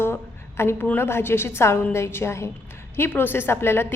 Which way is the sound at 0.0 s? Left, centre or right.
Left.